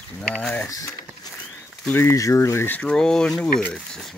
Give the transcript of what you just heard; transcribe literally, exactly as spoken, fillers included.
Nice leisurely stroll in the woods this